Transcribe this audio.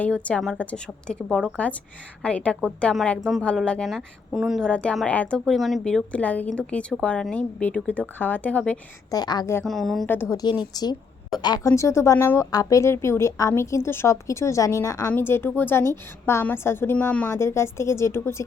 এই হচ্ছে আমার কাছে সবথেকে বড় কাজ। আর এটা করতে আমার একদম ভালো লাগে না। উনুন ধরাতে আমার এত পরিমাণে বিরক্তি লাগে, কিন্তু কিছু করার নেই, বেটুকে তো খাওয়াতে হবে, তাই আগে এখন উনুনটা ধরিয়ে নিচ্ছি। তো এখন যেহেতু বানাবো আপেলের পিউরি, আমি কিন্তু সব কিছু জানি না, আমি যেটুকু জানি বা আমার শাশুড়ি মা মাদের কাছ থেকে যেটুকু।